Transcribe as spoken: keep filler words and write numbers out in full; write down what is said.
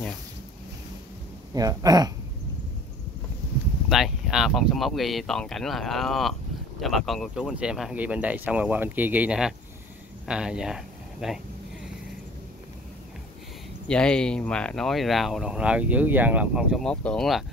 Nha. Dạ. Đây, à, Phong sáu mốt ghi toàn cảnh là đó, cho bà con cô chú mình xem ha, ghi bên đây xong rồi qua bên kia ghi nè ha. À dạ, đây. Vậy mà nói rào rồi là dữ dằn làm Phong sáu mốt tưởng là.